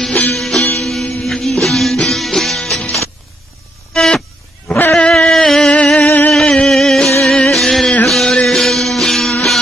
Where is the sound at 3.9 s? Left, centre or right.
Centre.